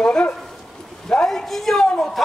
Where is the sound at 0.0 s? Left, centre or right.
Centre.